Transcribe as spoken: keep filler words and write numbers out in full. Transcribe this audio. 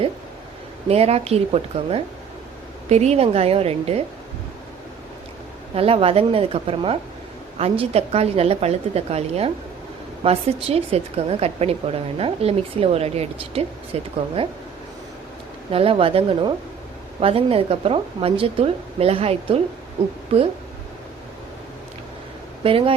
நேராக கீறி போட்டுக்கோங்க. பெரிய வெங்காயம் ரெண்டு. நல்லா வதங்கினதுக்கப்புறமா அஞ்சு தக்காளி, நல்லா பழுத்த தக்காளியாக மசிச்சு சேர்த்துக்கோங்க. கட் பண்ணி போட வேணாம், இல்லை மிக்சியில் ஒரு அடி அடிச்சுட்டு சேர்த்துக்கோங்க. நல்லா வதங்கணும். வதங்கினதுக்கப்புறம் மஞ்சத்தூள், மிளகாய்த்தூள், உப்பு, பெருங்காய.